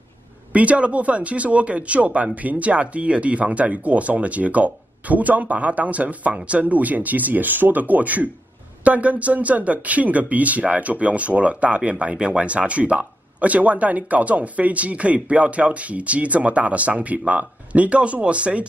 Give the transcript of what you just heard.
比较的部分，其实我给旧版评价低的地方在于过松的结构，涂装把它当成仿真路线，其实也说得过去。但跟真正的 King 比起来，就不用说了，大便版一边玩沙去吧。而且万代，你搞这种飞机可以不要挑体积这么大的商品吗？你告诉我谁？